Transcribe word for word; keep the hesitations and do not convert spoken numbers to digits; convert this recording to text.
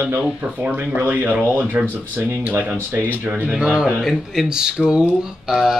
No performing really at all in terms of singing, like on stage or anything like that? No, in in school. Uh,